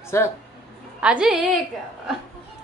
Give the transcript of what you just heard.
셋. 아직.